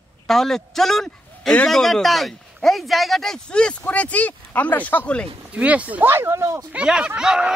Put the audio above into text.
তাহলে চলুন এই জায়গাটাই চুজ করেছি আমরা সকলেই। ওই হলো।